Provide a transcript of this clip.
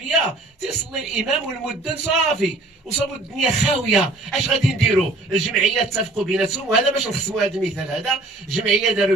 تيصلي الامام والمدن صافي، وصابوا الدنيا خاوية. اش غادي نديروا؟ الجمعيات اتفقوا بيناتهم، وهذا باش نختموا هذا المثال هذا. الجمعية داروا.